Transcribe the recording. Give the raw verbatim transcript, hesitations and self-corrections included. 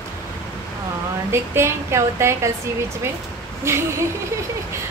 आ, देखते हैं क्या होता है कल सी बीच में।